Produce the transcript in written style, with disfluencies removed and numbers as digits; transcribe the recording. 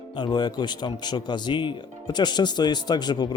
Albo jakoś tam przy okazji. Chociaż często jest tak, że po